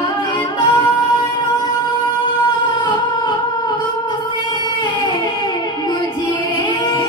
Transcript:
तुमसे मुझे।